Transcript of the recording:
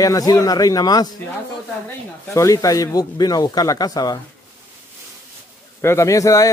Haya nacido una reina más. Se hace otra reina. Solita y vino a buscar la casa, va. Pero también se da.